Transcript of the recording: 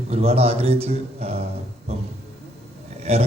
ഒരുപാട് ആഗ്രഹിച്ച് ഇപ്പം.